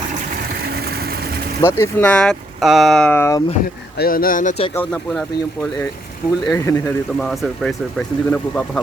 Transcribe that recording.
But if not, ayun, na-check out na po natin yung pool area nila dito, mga surprise, surprise. Hindi ko na po.